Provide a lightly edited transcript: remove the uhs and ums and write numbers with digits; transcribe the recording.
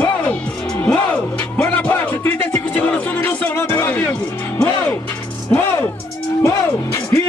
Uou, uou, Bonaparte, 35 segundos, tudo no seu nome, meu amigo. Uou, uou, uou.